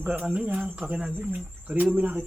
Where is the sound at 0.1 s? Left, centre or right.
Right.